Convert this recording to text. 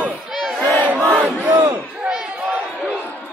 Shame on you!